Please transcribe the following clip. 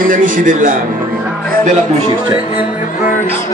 Gli amici della Blue Circe.